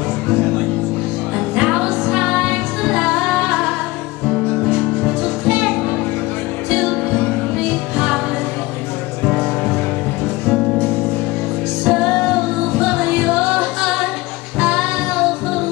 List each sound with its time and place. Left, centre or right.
1.5 s music: centre
5.2 s music: centre
9.2 s music: centre
11.8 s music: centre
13.5 s music: centre